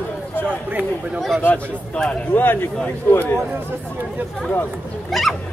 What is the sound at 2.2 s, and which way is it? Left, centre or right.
Speech, left.